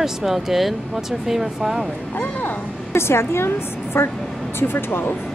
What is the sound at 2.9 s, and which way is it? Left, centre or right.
A woman's voice, left.